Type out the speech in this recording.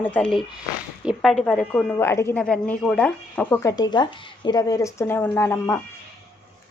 తల్లి. ఇప్పటి వరకు నువ్వు అడిగినవన్నీ కూడా ఒక్కొక్కటిగా నెరవేరుస్తూనే ఉన్నానమ్మా.